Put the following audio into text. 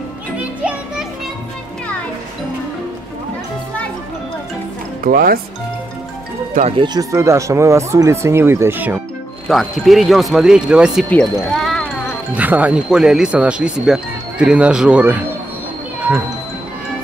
Класс? Так, я чувствую, да, что мы вас с улицы не вытащим. Так, теперь идем смотреть велосипеды. Да, Николя и Алиса нашли себе тренажеры.